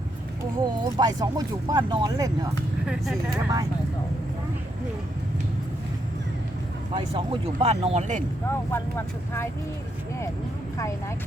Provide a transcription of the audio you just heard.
โอ้โหบ่าย 2ก็อยู่บ้านนอนเล่นเหรอ4ใช่ไหม บ่าย 2ก็อยู่บ้านนอนเล่น ก็วันสุดท้ายที่เห็นใครนะ